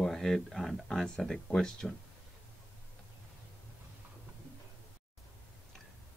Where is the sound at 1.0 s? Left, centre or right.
Centre.